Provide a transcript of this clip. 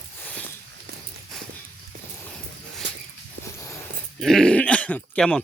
কেমন?